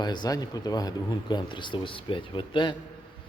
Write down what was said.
Задні противаги, двигун КМ385 ВТ.